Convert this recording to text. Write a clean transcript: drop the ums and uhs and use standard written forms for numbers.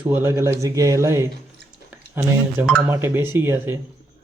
અલગ અલગ જગ્યાએ લઈ અને જમવા માટે બેસી ગયા છે.